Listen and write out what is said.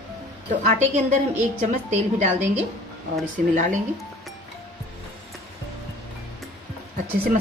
तो आटे के अंदर हम 1 चम्मच तेल भी डाल देंगे और इसे मिला लेंगे। अच्छे से।